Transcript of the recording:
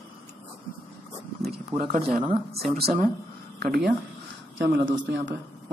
देखिए पूरा कट जाएगा ना, same to same है, कट गया। क्या मिला दोस्तों यहाँ पे?